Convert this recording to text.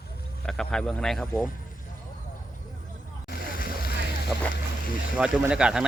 แล้วครับพายเบื้องข้างในครับผม ครับ พาชมบรรยากาศทางใน